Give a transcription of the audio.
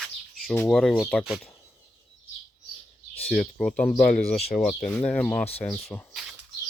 Що варив отак от сітку. Отам далі зашивати нема сенсу.